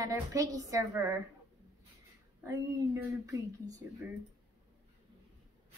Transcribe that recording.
Another Piggy server. I need another Piggy server.